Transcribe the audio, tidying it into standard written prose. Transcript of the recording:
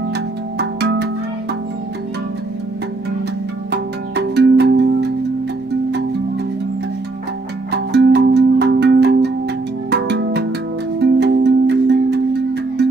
(no speech)